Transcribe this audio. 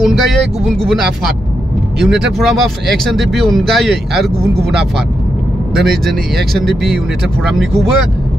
अनगायै गुबुन गुबुन आफाद, इउनाइटेड फराम अफ एक्स-एनडिएफबि अनगायै आरो गुबुन गुबुन आफाद, दिनै जोंनि एक्स-एनडिएफबि इउनाइटेड फरामनिखौबो।